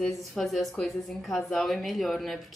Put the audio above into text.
Vezes fazer as coisas em casal é melhor, né? Porque